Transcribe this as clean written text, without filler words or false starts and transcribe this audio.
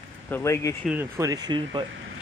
The leg issues and foot issues, but